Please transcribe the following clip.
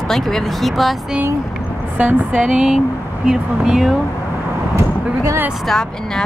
Blanket, we have the heat blasting, sun setting, beautiful view. We were gonna stop and nap.